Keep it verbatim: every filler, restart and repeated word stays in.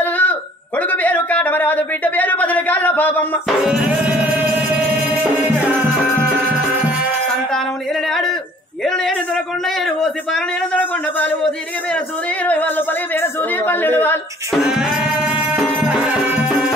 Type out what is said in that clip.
కొడుకు పేరు కాటమరాజు, బిడ్డ పేరు పదులు కాళ్ళ పాపమ్మ. సంతానం లేనినాడు ఏరు లేని దొరకొండ ఏరు పోసి పాలు నేను దొరకొండ పాలు పోసి ఇరిగి పేర సూది ఇరవై వాళ్ళు పలిగి పేర సూది పన్నెండు వాళ్ళు.